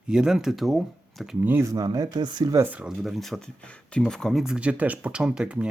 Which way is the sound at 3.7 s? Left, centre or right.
Centre.